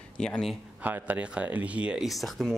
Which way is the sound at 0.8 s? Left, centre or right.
Right.